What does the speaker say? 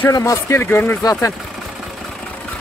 Şöyle maskeli görünür zaten.